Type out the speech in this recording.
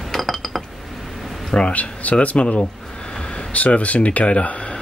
Right, so that's my little service indicator.